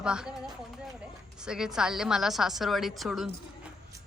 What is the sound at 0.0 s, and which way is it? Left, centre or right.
Speech, centre.